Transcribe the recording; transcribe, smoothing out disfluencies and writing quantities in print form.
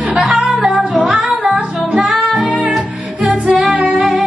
안아줘 안아줘 나를 그대.